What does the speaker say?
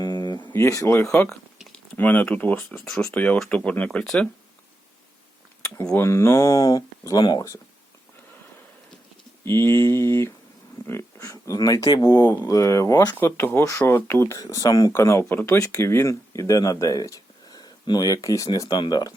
Є лайфхак. У мене тут ось, що стояло штопорне кольце, воно зламалося. І знайти було важко, того що тут сам канал проточки, він йде на 9. Ну, якийсь нестандартний.